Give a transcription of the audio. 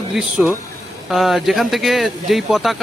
দৃশ্য, যেখান থেকে যেই পতাকা।